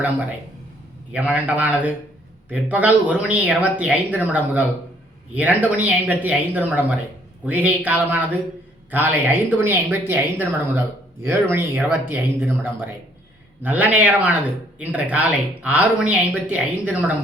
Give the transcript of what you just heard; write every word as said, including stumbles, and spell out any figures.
வரை. யமகண்டமானது பிற்பகல் ஒரு மணி இருபத்தி ஐந்து நிமிடம் முதல் இரண்டு மணி ஐம்பத்தி ஐந்து நிமிடம் வரை. குளிகை காலமானது காலை ஐந்து மணி ஐம்பத்தி ஐந்து நிமிடம் முதல் ஏழு மணி இருபத்தி ஐந்து நிமிடம் வரை. நல்ல நேரமானது இன்று காலை ஆறு மணி ஐம்பத்தி ஐந்து நிமிடம்.